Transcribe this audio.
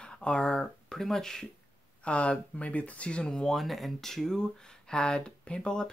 are pretty much maybe season 1 and 2 had paintball.